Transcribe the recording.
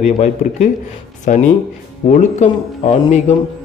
நிறைய வாய்ப்பு இருக்குது. சனி ஒழுக்கம், ஆன்மீகம்,